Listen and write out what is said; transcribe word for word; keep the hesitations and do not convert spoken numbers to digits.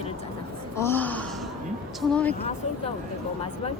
와, 천오백. 다 sold out 되고 마지막.